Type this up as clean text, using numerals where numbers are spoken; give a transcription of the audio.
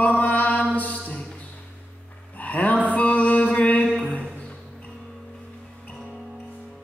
All my mistakes, a handful of regrets.